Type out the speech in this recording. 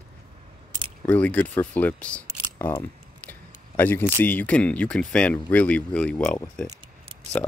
Really good for flips. As you can see, you can fan really, really well with it. So.